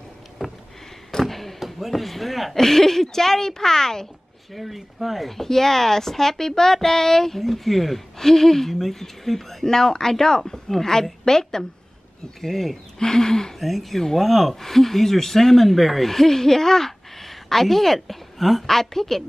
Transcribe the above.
What is that? Cherry pie. Cherry pie. Yes, happy birthday. Thank you. Did you make a cherry pie? No, I don't. Okay. I baked them. Okay. Thank you. Wow. These are salmon berries. Yeah. I pick it. Huh? I pick it.